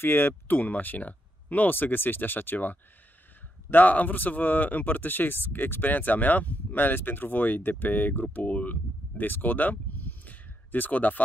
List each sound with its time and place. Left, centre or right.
0.0 s speech: left